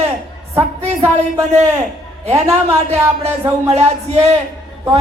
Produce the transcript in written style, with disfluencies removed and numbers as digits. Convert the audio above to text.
શક્તિશાળી બને એના માટે આપણે સૌ મળ્યા છીએ. તો.